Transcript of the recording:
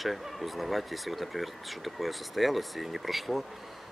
Узнавать, если вот, например, что такое состоялось и не прошло.